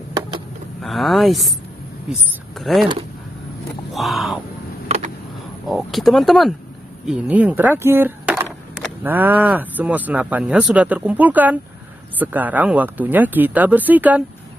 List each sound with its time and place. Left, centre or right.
0.8 s speech: centre
2.6 s speech: centre
3.9 s speech: centre
4.8 s a sound: right
5.7 s speech: centre